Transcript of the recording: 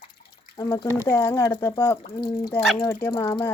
നമുക്കിന്ന് തേങ്ങ എടുത്തപ്പോൾ തേങ്ങ വെട്ടിയ മാമ.